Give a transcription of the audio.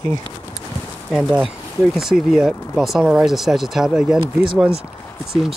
And here you can see the Balsamorhiza sagittata again. These ones, it seems